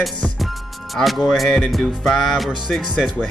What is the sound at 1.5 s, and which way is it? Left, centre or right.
Speech, centre.